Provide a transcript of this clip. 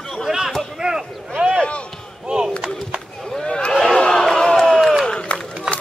Help him out.